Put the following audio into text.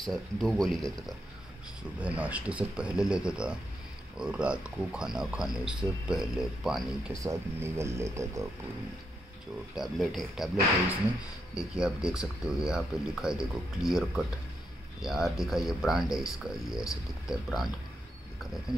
दो गोली लेता था, सुबह नाश्ते से पहले लेता था और रात को खाना खाने से पहले पानी के साथ निगल लेता था पूरी जो टैबलेट है इसमें। देखिए आप देख सकते हो यहाँ पे लिखा है, देखो क्लियर कट यार, देखा ये ब्रांड है इसका, ये ऐसे दिखता है ब्रांड, लिखा रहता है।